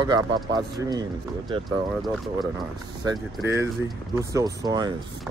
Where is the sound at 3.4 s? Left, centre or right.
Centre.